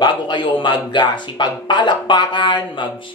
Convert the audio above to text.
Bago kayo magsipagpalakpakan,